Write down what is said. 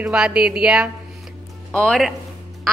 आशीर्वाद दे दिया। और।